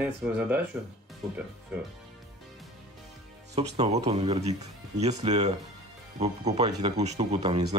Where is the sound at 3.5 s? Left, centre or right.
Right.